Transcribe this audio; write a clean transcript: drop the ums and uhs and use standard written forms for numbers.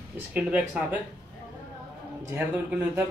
Skilled back सांप है, जहर तो बिल्कुल नहीं होता।